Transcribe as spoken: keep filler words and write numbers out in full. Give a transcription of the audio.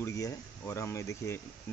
जुड़ गया है। और हम ये देखिए।